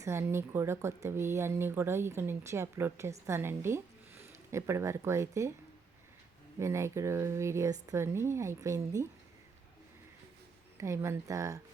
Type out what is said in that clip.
అన్నీ కూడా కొత్తవి అన్నీ కూడా ఇక నుంచి అప్లోడ్ చేస్తానండి. ఇప్పటి వరకు అయితే వినాయకుడు వీడియోస్తోని అయిపోయింది టైం అంతా.